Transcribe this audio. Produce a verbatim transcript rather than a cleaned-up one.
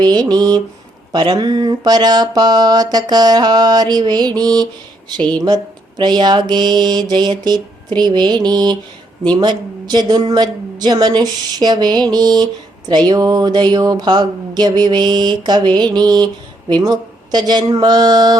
Veni ಪರಂಪರಾಪಾತಕಹಾರಿವೇಣಿ ಶ್ರೀಮತ್ಪ್ರಯಾಗೇ ಜಯತಿ Triveni ನಿಮಜ್ಜದುನ್ಮಜ್ಜ ಮನುಷ್ಯವೇಣಿ ತ್ರಯೋದಯೋ ಭಾಗ್ಯವಿವೇಕವೇಣಿ ವಿಮುಕ್ತಜನ್ಮ.